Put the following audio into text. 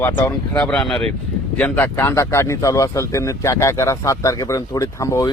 वातावरण खराब राहणार आहे. ज्यांचा कांदा काढणी चालू असेल त्यांनी त्या काय करा, 7 तारखेपर्यंत थोडी थांबावी.